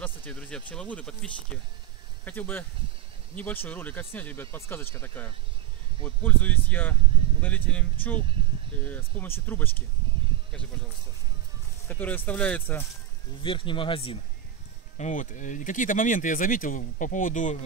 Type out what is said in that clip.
Здравствуйте, друзья, пчеловоды, подписчики. Хотел бы небольшой ролик отснять, ребят, подсказочка такая. Вот, пользуюсь я удалителем пчел с помощью трубочки. Покажи, пожалуйста. Которая вставляется в верхний магазин. Вот. Какие-то моменты я заметил по поводу.